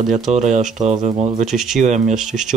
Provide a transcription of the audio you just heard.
Radiatora, ja już to wyczyściłem, jest czyściutki.